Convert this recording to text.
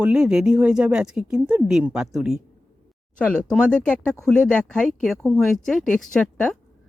করলেই রেডি হয়ে যাবে আজকে কিন্তু ডিম পাতুরি। চলো তোমাদেরকে একটা খুলে দেখাই কীরকম হয়েছে টেক্সচারটা।